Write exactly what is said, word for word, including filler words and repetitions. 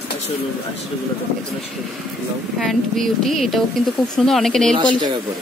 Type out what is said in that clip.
Hand beauty, এটাও কিন্তু খুব সুন্দর। অনেকে নেল পলিশ।